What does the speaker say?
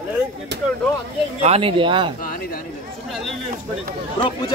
On ಇದೆಯಾ?